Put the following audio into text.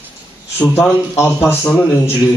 Sultan Alparslan'ın öncülüğünde.